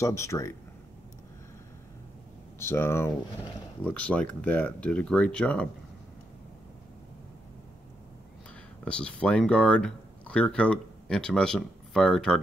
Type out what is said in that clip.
Substrate. So looks like that did a great job. This is Flamegard Clear Coat Intumescent Fire Retardant